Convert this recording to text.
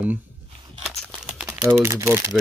That was about the